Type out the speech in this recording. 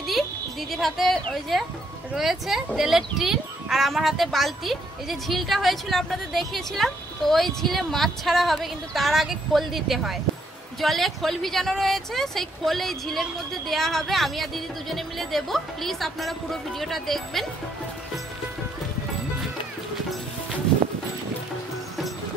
দিদির হাতে ওই যে রয়েছে তেলের টিন, আর আমার হাতে বালতি। এই যে ঝিলটা হয়েছিল আপনাদের দেখিয়েছিলাম, তো ওই ঝিলে মাছ ছাড়া হবে, কিন্তু তার আগে খোল দিতে হয়। জলে খোল ভিজানো রয়েছে, সেই খোল এই ঝিলের মধ্যে দেয়া হবে। আমি আর দিদি দুজনে মিলে দেব। প্লিজ আপনারা পুরো ভিডিওটা দেখবেন।